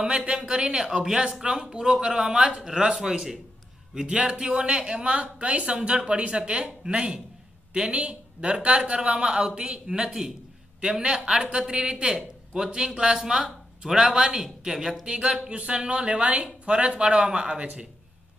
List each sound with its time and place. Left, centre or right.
0.3 s speech: right
5.4 s speech: right